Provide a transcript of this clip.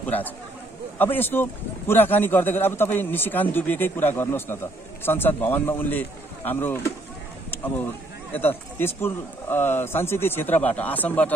कुरा छ। अब यस्तो कुराकानी गर्दै गर्दा अब तपाईँ निशिकान्त दुबेकै कुरा गर्नुहोस् न त, संसद भवनमा उनले हाम्रो अब यता तेजपुर संसदीय क्षेत्रबाट आसामबाट।